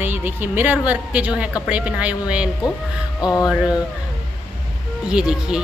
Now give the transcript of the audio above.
ये देखिए mirror work के जो है कपड़े पहनाए हुए हैं इनको। और ये देखिए।